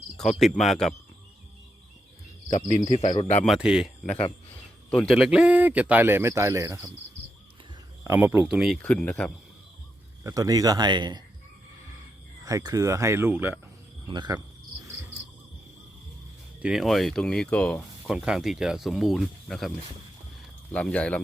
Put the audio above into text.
เขาติดมากับดินที่ใส่รถดำมาเทนะครับ ต้นจะเล็กๆ จะตายแหล่ไม่ตายแหล่นะครับ เอามาปลูกตรงนี้ขึ้นนะครับ แล้วตอนนี้ก็ให้เครือให้ลูกแล้วนะครับ ทีนี้อ้อยตรงนี้ก็ค่อนข้างที่จะสมบูรณ์นะครับเนี่ย ลำใหญ่ลำ